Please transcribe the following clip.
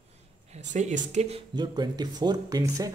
ऐसे इसके जो 24 पिन्स हैं।